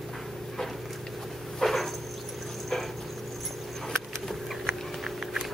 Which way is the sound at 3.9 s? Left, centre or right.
Centre.